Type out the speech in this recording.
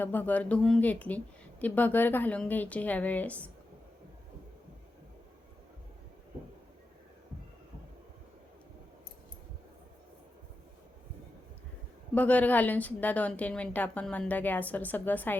भगर धुवून घेतली, ती भगर घालून घ्यायची ह्या वेळेस. भगर घालून सुद्धा 2-3 मिनटं आपण मंद गॅसवर सगळं साहित्य.